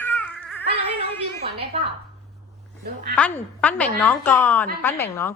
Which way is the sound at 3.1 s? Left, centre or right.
Centre.